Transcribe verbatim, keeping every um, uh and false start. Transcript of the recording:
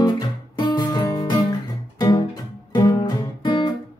(no speech)